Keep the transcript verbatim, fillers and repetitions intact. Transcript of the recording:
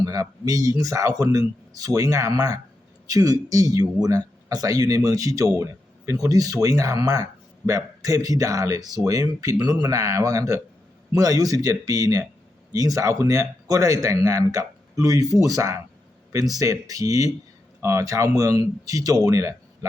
นะครับ มีหญิงสาวคนหนึ่งสวยงามมาก ชื่ออี้หยูนะ อาศัยอยู่ในเมืองชิโจวเนี่ย เป็นคนที่สวยงามมาก แบบเทพธิดาเลย สวยผิดมนุษย์มนาว่างั้นเถอะ เมื่ออายุ สิบเจ็ด ปีเนี่ย หญิงสาวคนนี้ก็ได้แต่งงานกับลุยฟู่ซาง เป็นเศรษฐี ชาวเมืองชิโจวนี่แหละ